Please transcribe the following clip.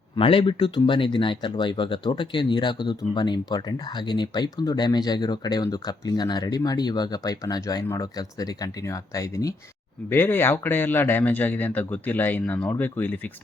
ಮಳೆ ಬಿಟ್ಟು ತುಂಬಾನೇ ದಿನ ಆಯ್ತಲ್ವಾ, ಇವಾಗ ತೋಟಕ್ಕೆ ನೀರು ಹಾಕೋದು ತುಂಬಾನೇ ಇಂಪಾರ್ಟೆಂಟ್. ಹಾಗೆಯೇ ಪೈಪ್ ಒಂದು ಡ್ಯಾಮೇಜ್ ಆಗಿರೋ ಕಡೆ ಒಂದು ಕಪ್ಲಿಂಗನ್ನು ರೆಡಿ ಮಾಡಿ ಇವಾಗ ಪೈಪನ್ನು ಜಾಯಿನ್ ಮಾಡೋ ಕೆಲಸದಲ್ಲಿ ಕಂಟಿನ್ಯೂ ಆಗ್ತಾ ಇದ್ದೀನಿ. ಬೇರೆ ಯಾವ ಕಡೆ ಎಲ್ಲ ಡ್ಯಾಮೇಜ್ ಆಗಿದೆ ಅಂತ ಗೊತ್ತಿಲ್ಲ, ಇನ್ನು ನೋಡಬೇಕು ಇಲ್ಲಿ ಫಿಕ್ಸ್.